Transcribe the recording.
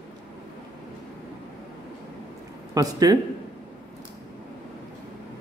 First.